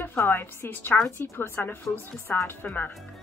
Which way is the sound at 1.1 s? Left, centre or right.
Left.